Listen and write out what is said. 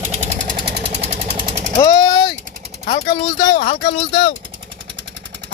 ওই হালকা লুজ দাও, হালকা লুজ দাও।